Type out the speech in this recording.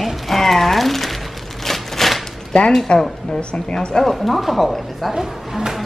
And then, oh, there was something else. Oh, an alcohol wipe, is that it?